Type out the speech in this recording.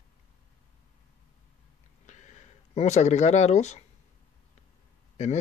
Vamos a agregar aros en